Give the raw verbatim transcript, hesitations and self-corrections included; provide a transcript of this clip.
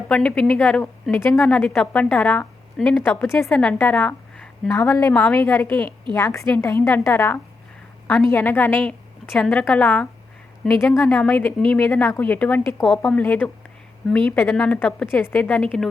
చెప్పండి పిన్ని గారు, నిజంగా నాది తప్పంటారా? నేను తప్పు చేశానంటారా? నా వల్లే మామయ్య గారికి యాక్సిడెంట్ అయిందంటారా అని అనగానే చంద్రకళ, నిజంగా నా మీద నీ మీద నాకు ఎటువంటి కోపం లేదు. మీ పెదనాన్న తప్పు చేస్తే దానికి నువ్వు.